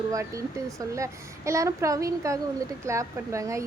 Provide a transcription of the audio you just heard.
ஒரு வாட்டின்ட்டு சொல்ல எல்லாரும் பிரவீனுக்காக வந்துட்டு கிளாப் பண்ணுறாங்க.